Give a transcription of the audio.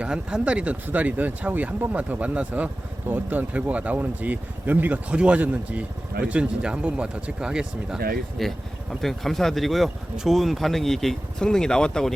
한 달이든 두 달이든 차후에 한 번만 더 만나서 또 어떤 결과가 나오는지, 연비가 더 좋아졌는지 어쩐지 이제 한 번만 더 체크하겠습니다. 네, 알겠습니다. 예, 아무튼 감사드리고요. 좋은 반응이 이렇게 성능이 나왔다고.